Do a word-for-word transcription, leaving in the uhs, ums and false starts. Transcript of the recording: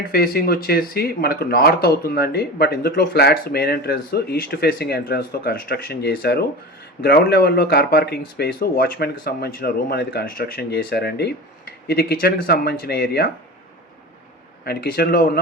Facing వచ్చేసి మనకు north అవుతుందండి. బట్ ఇందులో flats main entrance east facing ఎంట్రన్స్తో construction చేశారు. గ్రౌండ్ లెవెల్లో car parking space, వాచ్మెన్కి సంబంధించిన రూమ్ అనేది కన్స్ట్రక్షన్ చేశారండి. ఇది కిచెన్కి సంబంధించిన ఏరియా అండ్ కిచెన్లో ఉన్న.